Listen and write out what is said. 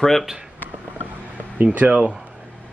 Prepped. You can tell.